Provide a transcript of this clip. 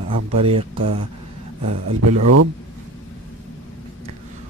عن طريق البلعوم.